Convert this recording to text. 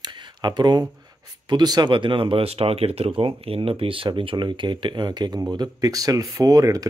அப்புறம் புதுசாக பார்த்தீங்கன்னா நம்ம ஸ்டாக் எடுத்திருக்கோம். என்ன பீஸ் அப்படின்னு சொல்லி கேட்கும்போது பிக்சல் 4 எடுத்திருக்கோம்.